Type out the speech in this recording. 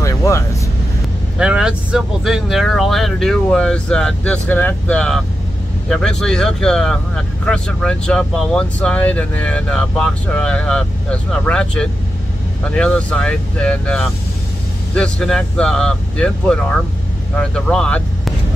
It was. And that's a simple thing there. All I had to do was disconnect the, basically hook a crescent wrench up on one side and then a ratchet on the other side, and disconnect the input arm, or the rod.